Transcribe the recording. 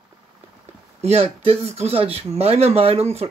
Ja, das ist großartig meine Meinung von